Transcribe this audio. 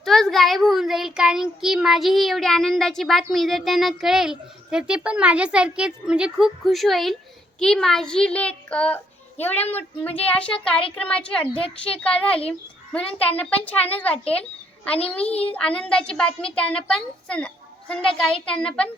तोच गायब होऊन जाईल, कारण की माझी ही एवढी आनंदाची बातमी जर त्यांना कळेल तर ते पण माझ्यासारखेच म्हणजे खूप खुश होईल की माझी लेक एवढ्या म्हणजे अशा कार्यक्रमाची अध्यक्षिका झाली म्हणून त्यांना पण छानच वाटेल. आणि मी ही आनंदाची बातमी त्यांना पण संध्याकाळी त्यांना पण.